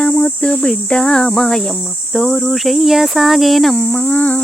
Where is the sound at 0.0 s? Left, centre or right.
Centre.